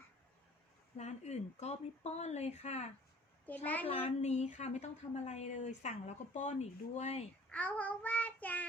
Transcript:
ร้านอื่นก็ไม่ป้อนเลยค่ะ แต่ ชอบร้านนี้ค่ะไม่ต้องทำอะไรเลย สั่งแล้วก็ป้อนอีกด้วย เอาเพราะว่าจะ